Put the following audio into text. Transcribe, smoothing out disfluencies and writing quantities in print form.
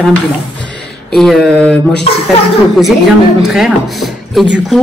Un bilan. Et moi, j'y suis pas du tout opposée, bien au contraire. Et du coup,